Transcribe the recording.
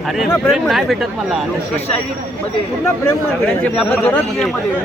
अरे, फ्रेम नाही भेटत मला. लोकशाहीमध्ये पूर्ण प्रेम. सगळ्यांचे. प्रक्रियेमध्ये.